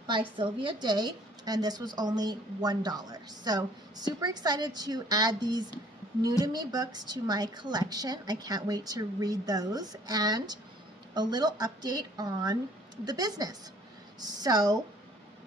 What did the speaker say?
By Sylvia Day, and this was only $1. So super excited to add these new to me books to my collection. I can't wait to read those. And a little update on the business. So